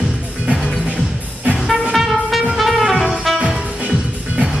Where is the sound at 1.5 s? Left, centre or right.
Centre.